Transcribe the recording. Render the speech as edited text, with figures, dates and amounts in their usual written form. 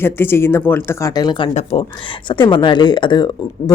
ഹത്യ ചെയ്യുന്ന പോലത്തെ കാട്ടങ്ങൾ കണ്ടപ്പോൾ സത്യം പറഞ്ഞാൽ അത്.